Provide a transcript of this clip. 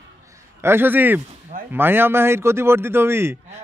এই সজীব, মাহিয়া মাহির কতি ভোট দিতে হবি?